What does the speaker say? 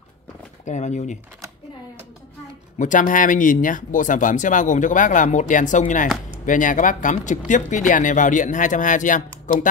Cái này bao nhiêu nhỉ? Cái này 120.000 nhá. Bộ sản phẩm sẽ bao gồm cho các bác là một đèn sông như này. Về nhà các bác cắm trực tiếp cái đèn này vào điện 220 cho em. Công tắc.